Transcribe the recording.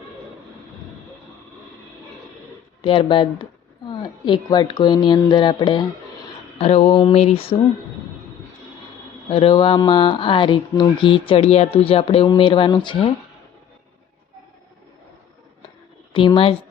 ત્યારબાદ એક વાટકો એની અંદર આપણે રવો ઉમેરીશું. રવામાં આ રીતનું ઘી ચડિયાતું જ આપણે ઉમેરવાનું છે. ધીમા જ.